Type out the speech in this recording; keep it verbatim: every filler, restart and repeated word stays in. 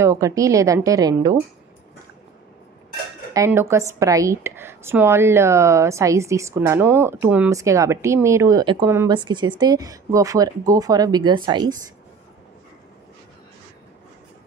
ఒకటి లేదంటే రెండు. అండ్ ఒక Sprite small size తీసుకున్నాను, టూ మెంబర్స్కే కాబట్టి. మీరు ఎక్కువ మెంబర్స్కి చేస్తే go for go for a bigger size.